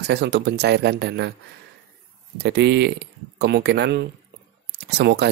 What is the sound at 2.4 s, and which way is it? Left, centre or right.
Speech, right.